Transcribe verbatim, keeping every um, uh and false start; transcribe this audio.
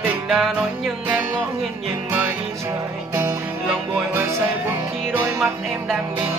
Tình đã nói nhưng em ngó nghiêng nhìn mây trời, lòng bồi hồi giây phút khi đôi mắt em đang nhìn.